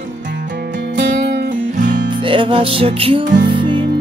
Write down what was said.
Det var så cute.